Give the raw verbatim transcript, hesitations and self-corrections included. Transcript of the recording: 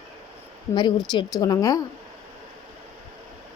இந்த மாதிரி உரித்து எடுத்துக்கணுங்க.